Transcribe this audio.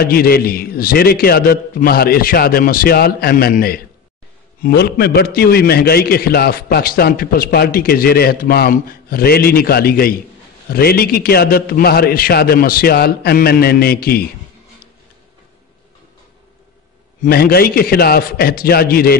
Rally ज़ेर क़यादत महर इरशाद अहमद सियाल MNA। मुल्क में बढ़ती हुई महंगाई के ख़िलाफ़ पाकिस्तान पीपल्स पार्टी के ज़ेर एहतमाम रैली निकाली गई। रैली की क़यादत महर इरशाद अहमद सियाल MNA ने की। महंगाई के ख़िलाफ़ एहतजाजी रैली।